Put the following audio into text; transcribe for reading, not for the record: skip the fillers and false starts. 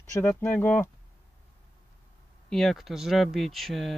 Przydatnego. I jak to zrobić?